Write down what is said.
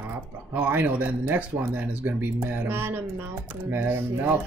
Oh, I know. Then the next one then is going to be Madame Malkin's. Madame.